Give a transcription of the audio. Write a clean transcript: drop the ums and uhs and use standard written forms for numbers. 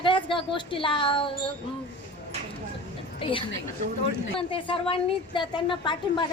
सगळ्याच गोष्टीला पण ते सर्वांनी त्यांना पाठिंबा.